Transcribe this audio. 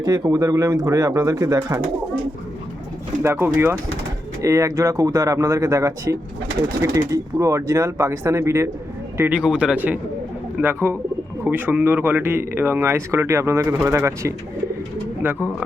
কবুতরগুলো আমি ধরে আপনাদেরকে দেখাই। দেখো ভিউয়ার্স, এই এক জোড়া কবুতর আপনাদেরকে দেখাচ্ছি। এ হচ্ছে টেডি, পুরো অরিজিনাল পাকিস্তানি ব্রিডের টেডি কবুতর আছে। দেখো খুবই সুন্দর কোয়ালিটি এবং আইস কোয়ালিটি আপনাদেরকে ধরে দেখাচ্ছি। দেখো।